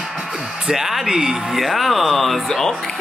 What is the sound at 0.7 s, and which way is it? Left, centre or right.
A woman's voice, centre.